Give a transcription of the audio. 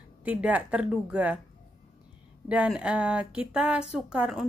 tidak terduga. Dan kita sukar.